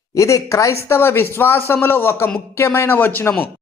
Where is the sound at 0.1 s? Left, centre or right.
Left.